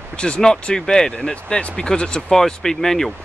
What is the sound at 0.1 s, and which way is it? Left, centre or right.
Speech, centre.